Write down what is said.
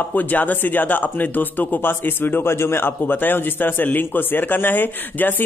आपको ज्यादा से ज्यादा अपने दोस्तों को पास इस वीडियो का जो मैं आपको बताया हूं जिस तरह से लिंक को शेयर करना है। जैसे।